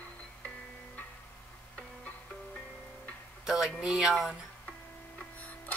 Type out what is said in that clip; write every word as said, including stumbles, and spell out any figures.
The like neon.